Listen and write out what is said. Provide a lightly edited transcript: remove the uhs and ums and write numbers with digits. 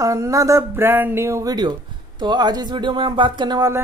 Another brand new video. तो आज इस वीडियो में हम बात करने वाले